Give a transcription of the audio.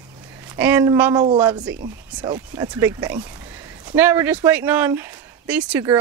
And Mama loves him, so that's a big thing. Now we're just waiting on these two girls.